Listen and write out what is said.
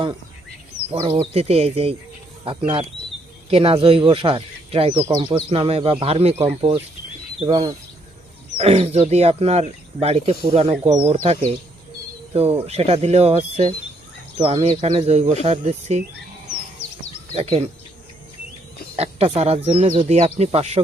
পরবর্তীতে এই যে আপনার কেনা জৈব সার ট্রাইকো কম্পোস্ট নামে বা ভার্মি কম্পোস্ট, এবং যদি আপনার বাড়িতে পুরানো গোবর থাকে তো সেটা দিলেও হচ্ছে। তো আমি এখানে জৈব সার দিচ্ছি। দেখেন, একটা চারার জন্য যদি আপনি 500